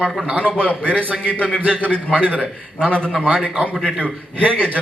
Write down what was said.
ಮಾಡ್ಕೊಂಡು ನಾನೊಬ್ಬ ಬೇರೆ ಸಂಗೀತ ನಿರ್ದೇಶಕರು ಇದು ಮಾಡಿದರೆ ನಾನು ಅದನ್ನ ಮಾಡಿ ಕಾಂಪಿಟೇಟಿವ್ ಹೇಗೆ.